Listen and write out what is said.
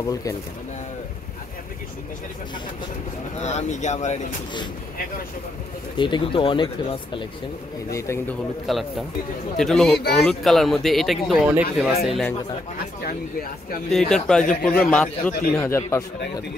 Double can can. তো এটা কিন্তু অনেক ফেমাস কালেকশন। এই যে এটা কিন্তু হলুদ কালারটা, এটা হলো হলুদ কালার মধ্যে, এটা কিন্তু অনেক ফেমাস এই লেহেঙ্গাটা। তো এটার প্রাইস পড়বে মাত্র 3500 টাকা।